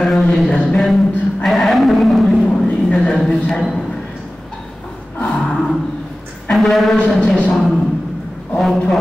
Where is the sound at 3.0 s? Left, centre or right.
Centre.